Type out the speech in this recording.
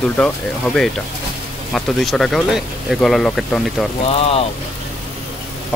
দুলটা হবে এটা মাত্র 200 টাকা হলে এই গলার লকেটটাও নিতে পারবেন। ওয়াও।